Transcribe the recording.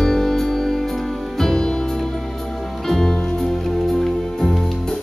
(no speech)